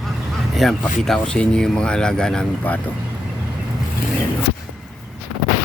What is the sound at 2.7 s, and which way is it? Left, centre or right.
Speech, left.